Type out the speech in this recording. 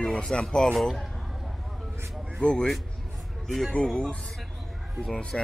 In São Paulo. Google it. Do your Googles. He's on San.